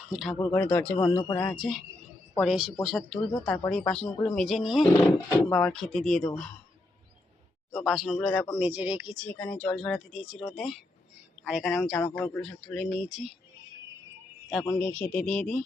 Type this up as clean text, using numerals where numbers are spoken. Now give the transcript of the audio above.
ঠাকুর ঘরে দরজা বন্ধ করা আছে, পরে এসে প্রসাদ তুলবো, তারপরে এই বাসনগুলো মেজে নিয়ে বাবার খেতে দিয়ে দেবো। তো বাসনগুলো দেখো মেজে রেখেছি, এখানে জল ঝরাতে দিয়েছি রোদে, আর এখানে আমি জামা কাপড়গুলো সব তুলে নিয়েছি। এখন গিয়ে খেতে দিয়ে দিই।